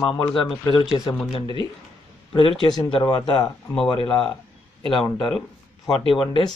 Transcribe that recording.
మామూలుగా మేము ప్రిజర్వ్ చేసే ముందండి ఇది. ప్రిజర్వ్ చేసిన తర్వాత అమ్మవారు ఇలా ఉంటారు. 41 డేస్.